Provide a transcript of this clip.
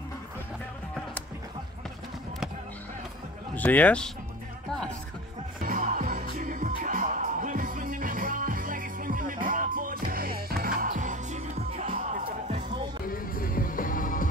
Żyjesz? Tak.